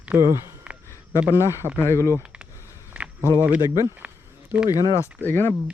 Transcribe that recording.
তো ব্যাপার না, আপনারা এগুলো ভালোভাবে দেখবেন। তো এখানে রাস্তা, এখানে।